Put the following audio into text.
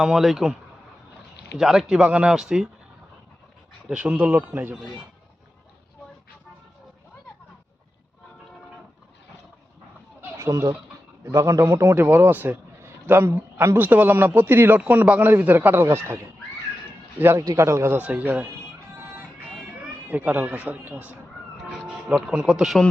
আসসালামু আলাইকুম। এই যে আরেকটি বাগানে আসছি, এটা সুন্দর লটকন। এই যে ভাইয়া, সুন্দর এই বাগানটা মোটামুটি বড় আছে। তো আমি বুঝতে পারলাম না, প্রতিটি লটকন বাগানের ভিতরে কাঁঠাল গাছ থাকে। এই যে আরেকটি কাঁঠাল গাছ আছে এই জায়গায়, এই কাঁঠাল গাছ আরেকটা আছে। লটকন কত সুন্দর।